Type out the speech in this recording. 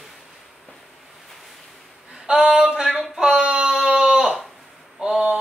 아, 배고파.